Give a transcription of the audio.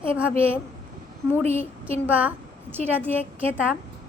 এভাবে মুড়ি কিংবা চিড়া দিয়ে খেতাম।